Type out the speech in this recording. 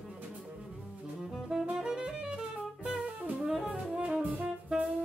(no speech)